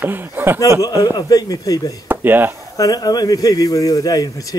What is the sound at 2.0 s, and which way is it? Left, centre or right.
Speech, right.